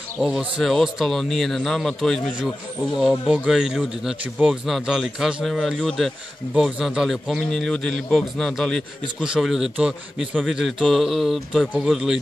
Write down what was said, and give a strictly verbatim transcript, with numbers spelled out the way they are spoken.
Ovo sve ostalo nije na nama, to je između Boga i ljudi. Znači, Bog zna da li kažnjava ljude, Bog zna da li opominje ljude ili Bog zna da li iskušava ljude. To mi smo videli, to, to je pogodilo i